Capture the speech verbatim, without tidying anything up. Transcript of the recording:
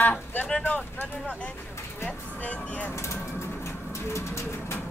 No, no, no, no, no, no, Andrew. We have to stay in the end.